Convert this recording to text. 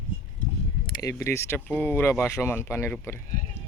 এই ব্রিজটা পুরো ভাসমান পানির উপরে।